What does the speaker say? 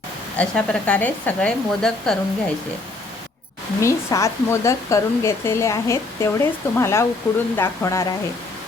अशा प्रकारे सगळे मोदक करून घ्यायचे. मी 7 मोदक करून घेतलेले आहेत, तेवढेच तुम्हाला उकडून दाखवणार आहे.